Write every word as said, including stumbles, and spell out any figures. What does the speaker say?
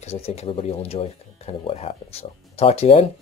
'cause I think everybody will enjoy kind of what happened. So talk to you then.